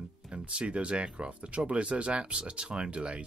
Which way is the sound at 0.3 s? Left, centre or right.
Right.